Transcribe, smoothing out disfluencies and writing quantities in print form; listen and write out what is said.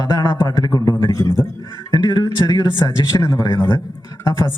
അതാണ് ആ പാട്ടിൽ കൊണ്ടുവന്നിരിക്കുന്നത്. എന്റെ ഒരു ചെറിയൊരു സജഷൻ എന്ന് പറയുന്നത്, ആ ഫസ്റ്റ്